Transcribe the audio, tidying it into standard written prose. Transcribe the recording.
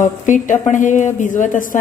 पीठ आपण हे भिजवत असताना.